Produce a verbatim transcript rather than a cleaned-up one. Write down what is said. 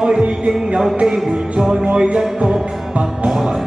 應有機會再愛一個，不可能。